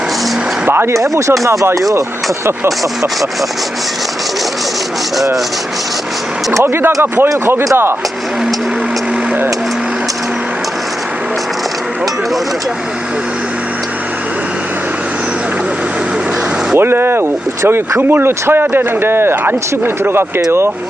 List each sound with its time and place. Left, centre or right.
0.7 s speech: right
1.1 s speech: right
6.8 s a man's voice: right
16.7 s a man's voice: right